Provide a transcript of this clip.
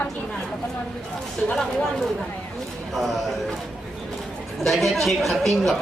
หรือว่าเราไม่ว่างดูกัน ได้แค่เช็ค cutting กับ